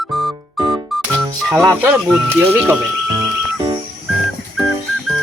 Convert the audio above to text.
শালা তোর বুদ্ধি হবি কবে?